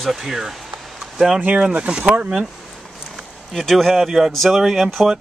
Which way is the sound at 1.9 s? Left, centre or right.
Right.